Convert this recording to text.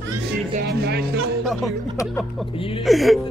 I told you. You didn't.